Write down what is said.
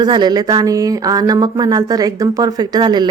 झालेले आहेत आणि नमक म्हणाल तर एकदम परफेक्ट झालेलं.